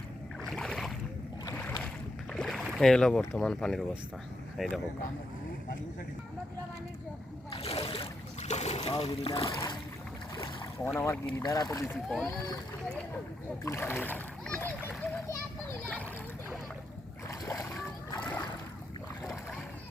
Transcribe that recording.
এই হলো বর্তমান পানির অবস্থা। এই দেখো। গিরিদা, অখন আমার গিরিদার আতো দিছি ফোন, প্রচুর পানি।